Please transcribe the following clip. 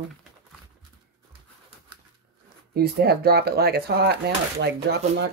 Used to have drop it like it's hot. Now it's like dropping like